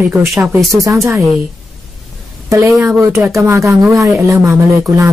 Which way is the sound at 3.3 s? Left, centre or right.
Right.